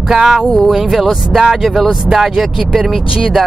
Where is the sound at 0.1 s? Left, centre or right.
Centre.